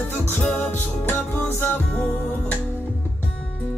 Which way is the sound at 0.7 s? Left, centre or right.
Left.